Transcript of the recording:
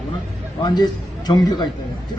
완전히 경계가 있다.